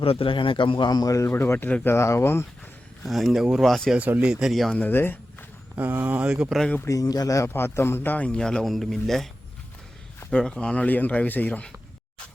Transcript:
புறத்தில் கணக்க முகாம்கள் விடுபட்டிருக்கிறதாகவும் இந்த ஊர்வாசிகள் சொல்லி தெரிய வந்தது. அதுக்கு பிறகு இப்படி இங்கால பார்த்தோம்னா இங்கால ஒன்றும் இல்லை. இதோட காணொலியை நிறைவு செய்கிறோம்.